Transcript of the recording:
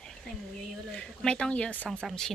ใส่หมูเยอะๆเลย ไม่ต้องเยอะ2-3ชิ้น